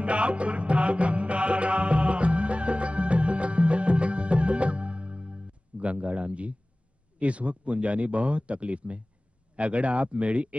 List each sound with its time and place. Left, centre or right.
0.0 s music: right
7.2 s a man's voice: right